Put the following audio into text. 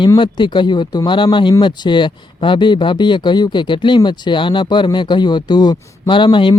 હિંમતથી કહ્યું હતું, મારામાં હિંમત છે ભાભી. ભાભીએ કહ્યું કે કેટલી હિંમત છે? આના પર મેં કહ્યું હતું, મારામાં હિંમત.